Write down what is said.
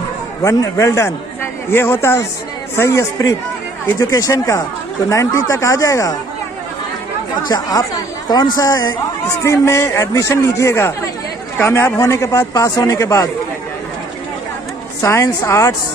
One well done. ये होता सही स्पिरिट एजुकेशन का, तो 90 तक आ जाएगा। अच्छा, आप कौन सा स्ट्रीम में एडमिशन लीजिएगा कामयाब होने के बाद, पास होने के बाद? Science, arts?